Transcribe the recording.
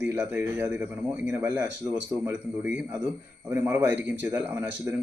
ഇല്ലാത്ത ഇഴജാതിയുടെ പിണമോ ഇങ്ങനെ വല്ല അശുദ്ധ വസ്തുവും ഒരുത്തൻ തൊടുകയും അത് അവന് മറവായിരിക്കുകയും ചെയ്താൽ അവൻ അശുദ്ധനും.